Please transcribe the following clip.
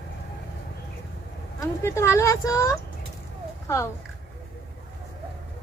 আঙুর খেতে ভালোবাসো? খাও।